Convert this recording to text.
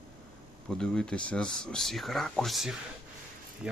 Подивитися з усіх ракурсів.